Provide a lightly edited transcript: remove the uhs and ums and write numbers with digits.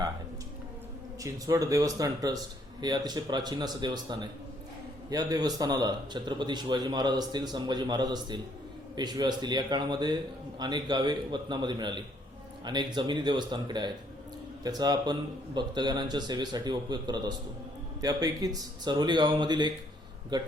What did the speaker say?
आहे? चिंचवड देवस्थान ट्रस्ट हे अतिशय प्राचीन असं देवस्थान आहे. या देवस्थानाला छत्रपती शिवाजी महाराज असतील, संभाजी महाराज असतील, पेशवे असतील, या काळामध्ये अनेक गावे वतनामध्ये मिळाली. अनेक जमिनी देवस्थानकडे आहेत. त्याचा आपण भक्तगणांच्या सेवेसाठी उपयोग करत असतो. त्यापैकीच चऱ्होली गावामधील एक गट.